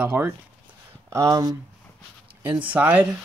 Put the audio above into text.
Heart. Inside,